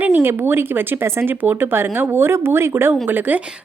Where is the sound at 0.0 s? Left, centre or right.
Right.